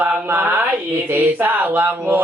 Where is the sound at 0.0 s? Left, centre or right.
Right.